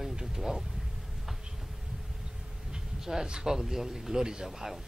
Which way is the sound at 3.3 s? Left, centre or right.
Centre.